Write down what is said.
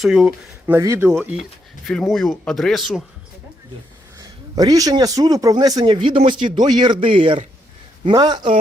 На відео і фільмую адресу. Рішення суду про внесення відомості до ЄРДР на